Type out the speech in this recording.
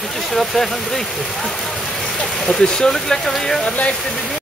Eventjes wat zijn gaan drinken. Het is zo lekker weer. Waar blijft de bediening?